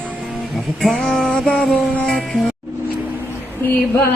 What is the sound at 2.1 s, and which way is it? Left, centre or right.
Speech, centre.